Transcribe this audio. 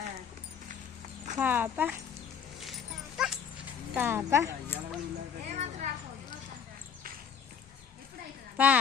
పాప పాప.